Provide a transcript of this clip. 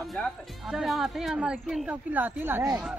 हम जाते। अबे आते हैं हमारे की इनका की लाती लाती।